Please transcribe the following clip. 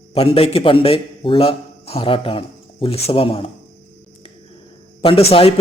പണ്ടേക്ക് പണ്ടേ ഉള്ള ആറാട്ടാണ്, ഉത്സവമാണ്. പണ്ട് സായിപ്പ്.